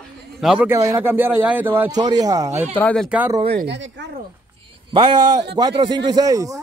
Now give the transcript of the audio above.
No, porque vayan a cambiar allá y te va a chori, hija, detrás del carro, ve. Del carro. Vaya, 4, 5 y 6.